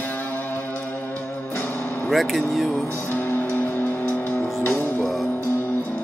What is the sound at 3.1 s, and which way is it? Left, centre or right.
Music, left.